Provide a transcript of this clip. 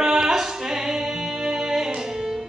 I stand.